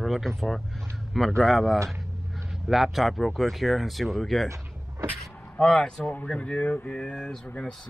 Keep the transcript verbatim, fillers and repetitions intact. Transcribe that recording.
We're looking for. I'm gonna grab a laptop real quick here and see what we get. All right, so what we're gonna do is we're gonna see.